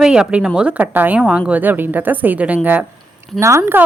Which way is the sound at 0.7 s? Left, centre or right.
Right.